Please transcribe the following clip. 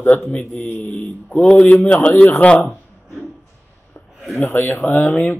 תמידית, כל ימי חייך, ימי חייך הימים.